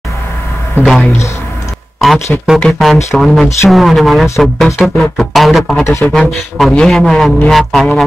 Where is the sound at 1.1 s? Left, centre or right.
Left.